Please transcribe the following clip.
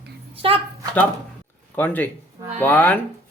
Stop. Stop. Count చేయి. 1.